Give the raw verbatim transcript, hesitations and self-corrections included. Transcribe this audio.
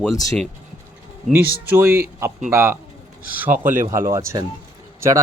বলছি। নিশ্চয়ই আপনারা সকলে ভালো আছেন। যারা।